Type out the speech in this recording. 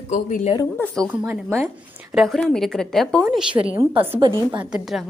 கோவிலில் ரொம்ப சோகமாக நம்ம ரகுராம் இருக்கிறத புவனேஸ்வரியும் பசுபதியும் பார்த்துடுறாங்க.